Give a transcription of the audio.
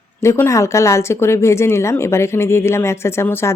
দেখুন হালকা লালচে করে ভেজে নিলাম। এবার এখানে দিয়ে দিলাম 1 চা চামচ।